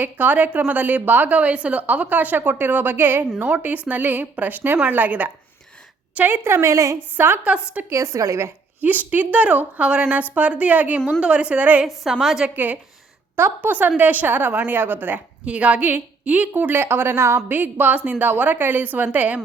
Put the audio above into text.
ಕಾರ್ಯಕ್ರಮದಲ್ಲಿ ಭಾಗವಹಿಸಲು ಅವಕಾಶ ಕೊಟ್ಟಿರುವ ಬಗ್ಗೆ ನೋಟಿಸ್ನಲ್ಲಿ ಪ್ರಶ್ನೆ ಮಾಡಲಾಗಿದೆ. ಚೈತ್ರ ಮೇಲೆ ಸಾಕಷ್ಟು ಕೇಸ್ಗಳಿವೆ. ಇಷ್ಟಿದ್ದರೂ ಅವರನ್ನು ಸ್ಪರ್ಧಿಯಾಗಿ ಮುಂದುವರಿಸಿದರೆ ಸಮಾಜಕ್ಕೆ ತಪ್ಪು ಸಂದೇಶ ರವಾನೆಯಾಗುತ್ತದೆ. ಹೀಗಾಗಿ ಈ ಕೂಡಲೇ ಅವರನ್ನು ಬಿಗ್ ಬಾಸ್ನಿಂದ ಹೊರಕಳಿಸುವಂತೆ.